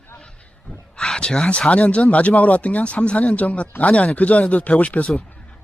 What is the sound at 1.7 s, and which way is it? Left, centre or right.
A man's voice, left.